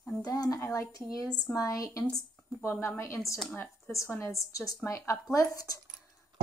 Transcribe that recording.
And then I like to use my, well, not my Instant Lift. This one is just my Uplift.